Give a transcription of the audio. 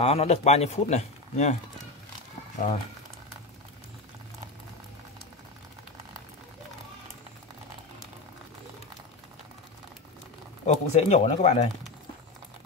Đó, nó được bao nhiêu phút này nha. Rồi. Ô, cũng dễ nhổ nó các bạn này.